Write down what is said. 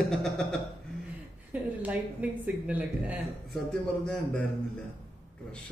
ഒരു ലൈറ്റ്നിങ് സിഗ്നലൊക്കെ. സത്യം പറഞ്ഞാൽ ഉണ്ടായിരുന്നില്ല ക്രഷ്.